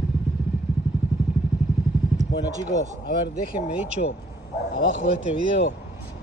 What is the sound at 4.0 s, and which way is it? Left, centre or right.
Speech, left.